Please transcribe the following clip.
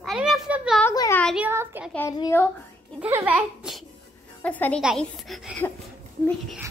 अरे मैं अपना ब्लॉग बना रही हूँ, आप क्या कह रही हो? इधर बैठ। और सॉरी गाइस।